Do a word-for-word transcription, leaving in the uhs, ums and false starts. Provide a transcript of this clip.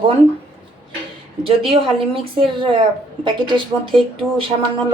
লবণ, যদিও হালিম মিক্সের প্যাকেটের মধ্যে একটু সামান্য।